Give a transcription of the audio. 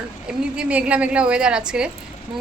এমনিতে মেঘলা মেঘলা ওয়েদার আজকে।